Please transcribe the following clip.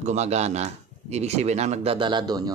Gumagana. Ibig sabihin, ang nagdadala doon.